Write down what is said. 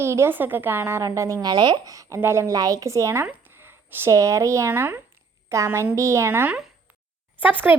വീഡിയോസൊക്കെ കാണാറുണ്ടോ നിങ്ങൾ? എന്തായാലും ലൈക്ക് ചെയ്യണം, ഷെയർ ചെയ്യണം, കമൻറ്റ് ചെയ്യണം, സബ്സ്ക്രൈബ്.